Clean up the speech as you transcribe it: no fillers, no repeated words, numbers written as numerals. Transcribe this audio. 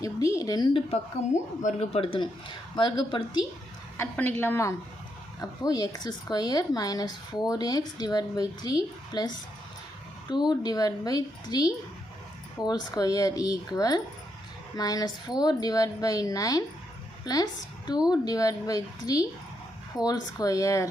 இப்படி ரெண்டு பக்கமும் வர்க்கப்படுத்தணும். வர்க்கப்படுத்தி ஆட் பண்ணிக்கலாமா? அப்போது x square minus four x divide by three plus two divide by three whole square equal minus four divide by nine plus two divide by three whole square.